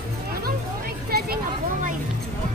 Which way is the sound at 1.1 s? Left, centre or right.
Right.